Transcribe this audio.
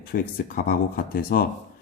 fx 값하고 같아서.